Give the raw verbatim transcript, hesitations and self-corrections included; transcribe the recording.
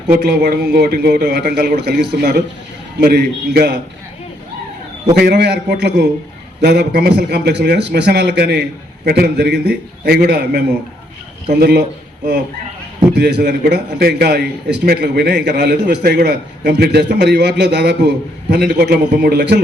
కోర్టులో పోవడం, ఇంకొకటి ఇంకొకటి ఆటంకాలు కూడా కలిగిస్తున్నారు. మరి ఇంకా ఒక ఇరవై ఆరు కోట్లకు దాదాపు కమర్షియల్ కాంప్లెక్స్లు కానీ శ్మశానాలకు కానీ పెట్టడం జరిగింది. అవి కూడా మేము తొందరలో ఆ, పూర్తి చేసేదానికి కూడా, అంటే ఇంకా ఈ ఎస్టిమేట్లకు పోయినాయి, ఇంకా రాలేదు. వస్తే అవి కూడా కంప్లీట్ చేస్తాం. మరి ఈ వార్డులో దాదాపు పన్నెండు కోట్ల ముప్పై మూడు లక్షలు.